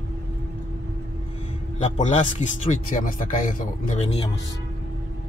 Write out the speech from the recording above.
La Pulaski Street se llama esta calle donde veníamos.